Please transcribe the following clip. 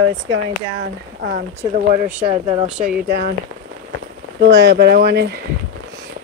It's going down to the watershed that I'll show you down below, but I wanted